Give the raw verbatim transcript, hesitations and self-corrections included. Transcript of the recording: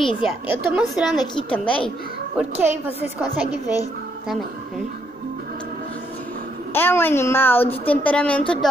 Eu tô mostrando aqui também, porque aí vocês conseguem ver também. Né? É um animal de temperamento.